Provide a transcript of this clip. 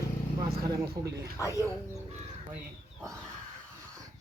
भात खाल्ल्यामुळे फुगली. आयो. बाई.